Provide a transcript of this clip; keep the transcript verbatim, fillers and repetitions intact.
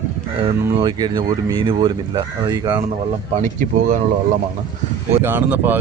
എന്ന് നോക്കിക്കഴിഞ്ഞാൽ ഒരു മീൻ പോലുമില്ല. അത് ഈ കാണുന്ന വള്ളം പണിക്ക് പോകാനുള്ള വള്ളമാണ്. ഈ കാണുന്ന ഭാഗം.